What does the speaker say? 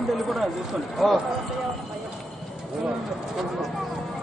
వెళ్ళిపోవడం చూసుకోండి.